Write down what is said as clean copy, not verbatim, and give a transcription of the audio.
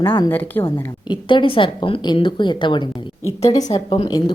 అందరికీ వందనం. ఇత్తడి సర్పం ఎందుకు ఎత్తబడినది? ఇత్తడి సర్పం ఎందుకు?